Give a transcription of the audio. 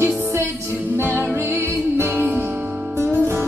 You said you'd marry me.